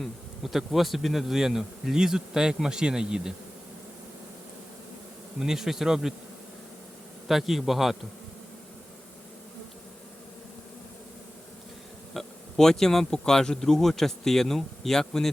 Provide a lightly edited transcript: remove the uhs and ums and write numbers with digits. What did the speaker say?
Отако собі на долину. Лізуть так, як машина їде. Вони щось роблять, так їх багато. Потім вам покажу другу частину, як вони.